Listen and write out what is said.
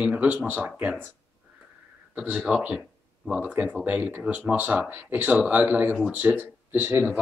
Rustmassa kent. Dat is een grapje, want het kent wel degelijk rustmassa. Ik zal het uitleggen hoe het zit. Het is heel eenvoudig.